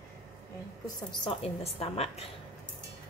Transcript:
And put some salt in the stomach.